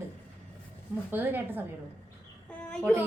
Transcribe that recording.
30 വരെയായിട്ട് സമയമുള്ളൂ.